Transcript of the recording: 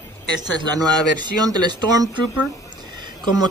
Esta es la nueva versión del Stormtrooper. Como